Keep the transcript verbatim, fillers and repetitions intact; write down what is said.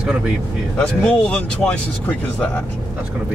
It's gonna be. Yeah, That's more than twice as quick as that. That's gonna be.